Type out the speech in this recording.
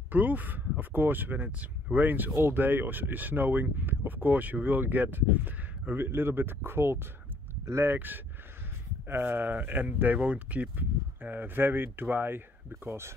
Proof. Of course, when it rains all day or is snowing, of course you will get a little bit cold legs, and they won't keep very dry because